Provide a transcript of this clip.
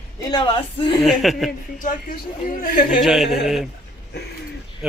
İnanamazsın. Çok teşekkür ederim. Rica ederim.